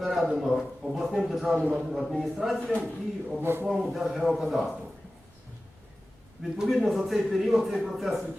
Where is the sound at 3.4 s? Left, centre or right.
Right.